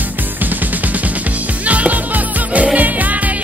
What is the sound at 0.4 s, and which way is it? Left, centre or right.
Music, right.